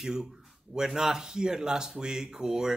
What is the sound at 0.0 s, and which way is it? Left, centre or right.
Speech, centre.